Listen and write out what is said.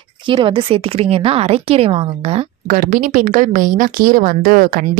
கீரை வந்து சேர்த்திக்கிறீங்கன்னா அரைக்கீரை வாங்குங்க. கர்ப்பிணி பெண்கள் மெயினாக கீரை வந்து கண்டிப்பாக.